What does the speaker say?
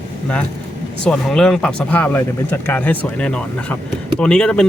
นะ ส่วนของเรื่องปรับสภาพอะไรเดี๋ยวเบนจัดการให้สวยแน่นอนนะครับ ตัวนี้ก็จะเป็น